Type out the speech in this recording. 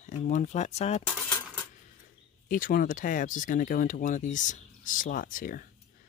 And one flat side. Each one of the tabs is going to go into one of these slots here.